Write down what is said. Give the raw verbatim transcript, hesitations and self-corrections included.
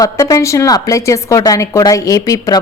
కొత్త పెన్షన్లు అప్లై చేసుకోవడానికి కూడా ఏపీ.